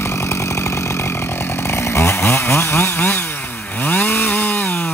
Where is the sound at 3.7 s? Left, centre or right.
Left.